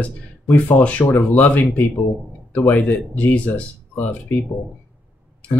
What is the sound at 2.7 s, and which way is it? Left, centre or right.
Speech, centre.